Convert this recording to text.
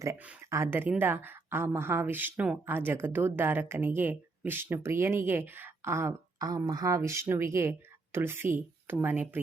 ಆದ್ದರಿಂದ ಆ ಮಹಾವಿಷ್ಣು, ಆ ಜಗದೋದ್ಧಾರಕನಿಗೆ, ವಿಷ್ಣು ಪ್ರಿಯನಿಗೆ, ಆ ಮಹಾವಿಷ್ಣುವಿಗೆ ತುಳಸಿ ತುಂಬಾ ಪ್ರಿಯ.